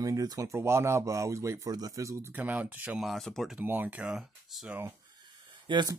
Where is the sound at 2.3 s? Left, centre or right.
Right.